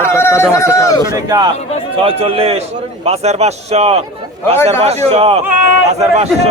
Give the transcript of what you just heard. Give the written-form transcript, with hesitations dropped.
তাজা মাছের 640, 5500, 5500, 5500।